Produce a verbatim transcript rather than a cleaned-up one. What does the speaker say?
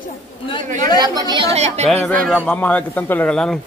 La comida no se desperdicia. Ven, ven, vamos a ver qué tanto le regalaron.